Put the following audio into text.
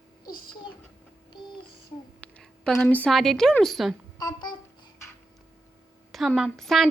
İşi yapıyorsun. Bana müsaade ediyor musun? Evet. Tamam. Sen